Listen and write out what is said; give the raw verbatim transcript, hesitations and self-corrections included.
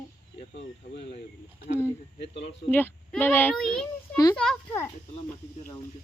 ইয়াৰ পৰা উঠাবই নালাগে বোলে। সেই তলত। যোৱা, বাই বাই। সেই তলৰ মাটিকেইটা ৰাউণ্ডকে।